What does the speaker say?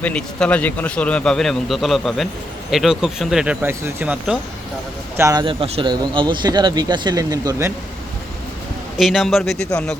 নিচতলা যে কোনো শোরুমে পাবেন এবং দোতলাও পাবেন। এটাও খুব সুন্দর, এটার প্রাইস হচ্ছে মাত্র 4500 টাকা। এবং অবশ্যই যারা বিকাশে লেনদেন করবেন, এই নাম্বার ব্যতীত অন্য।